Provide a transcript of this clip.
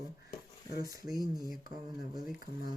рослині, яка вона велика, маленька.